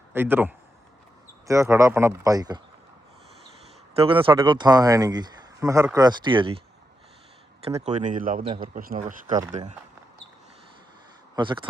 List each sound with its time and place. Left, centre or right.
0.1 s a man's voice: centre
3.9 s speech: centre
7.6 s speech: centre
11.3 s speech: centre